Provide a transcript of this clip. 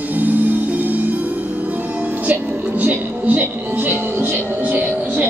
G, G, G, G, G, G, G.